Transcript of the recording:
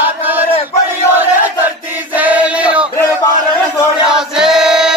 रे पड़ियो रे धरती जेलियो रे बारण सोड़िया से।